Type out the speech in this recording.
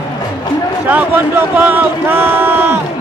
Shagon Dogon Auta.